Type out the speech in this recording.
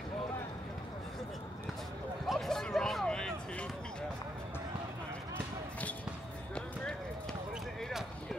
It's the wrong way too. What is it, 8 up?